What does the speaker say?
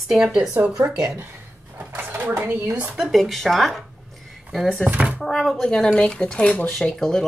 Stamped it so crooked. So we're going to use the Big Shot, and this is probably going to make the table shake a little.